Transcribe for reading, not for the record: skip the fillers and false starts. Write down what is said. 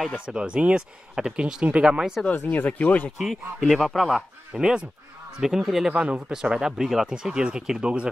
Das cedozinhas, até porque a gente tem que pegar mais cedozinhas aqui hoje aqui e levar pra lá, não é mesmo? Se bem que eu não queria levar não, viu, pessoal? Vai dar briga lá, tenho certeza que aquele Douglas vai